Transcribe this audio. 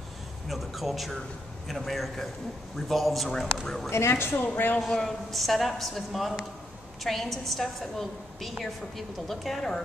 You know, the culture in America revolves around the railroad. And actual railroad setups with model trains and stuff that will be here for people to look at, or?